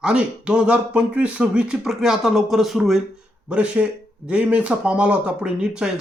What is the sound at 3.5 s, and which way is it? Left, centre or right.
Speech, right.